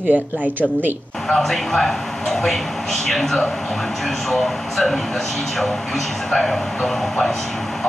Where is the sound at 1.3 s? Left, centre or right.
Centre.